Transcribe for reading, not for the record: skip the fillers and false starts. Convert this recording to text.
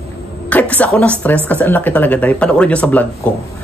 Kahit kasi ako na-stress kasi ang laki talaga dahil panoorin nyo sa vlog ko.